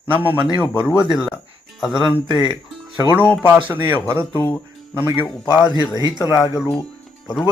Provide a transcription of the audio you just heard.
ನಮ್ಮ ಮನೆಯು ಬರುವುದಿಲ್ಲ. ಅದರಂತೆ ಸಗುಣೋಪಾಸನೆಯ ಹೊರತು ನಮಗೆ ಉಪಾಧಿ ರಹಿತರಾಗಲು ಬರುವ.